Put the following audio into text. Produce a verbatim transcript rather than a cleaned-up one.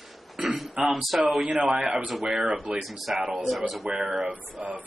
Um, so, you know, I, I was aware of Blazing Saddles. I was aware of, of